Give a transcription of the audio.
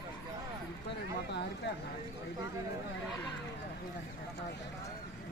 మొత్తం ఆరిపోయారు.